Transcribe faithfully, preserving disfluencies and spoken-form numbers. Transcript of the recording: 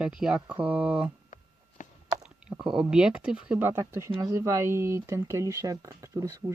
Jako, jako obiektyw chyba tak to się nazywa, i ten kieliszek, który służy.